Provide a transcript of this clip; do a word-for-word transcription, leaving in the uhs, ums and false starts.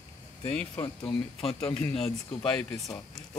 Tem Phantom, Phantom não, desculpa aí, pessoal.